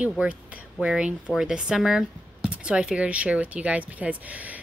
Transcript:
Worth wearing for the summer. So I figured to share with you guys because